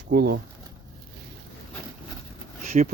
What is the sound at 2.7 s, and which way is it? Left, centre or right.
Speech, right.